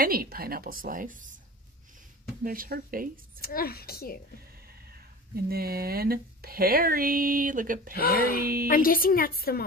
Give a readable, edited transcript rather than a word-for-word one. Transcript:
Any pineapple slice. There's her face. Oh, cute. And then Perry. Look at Perry. I'm guessing that's the mom.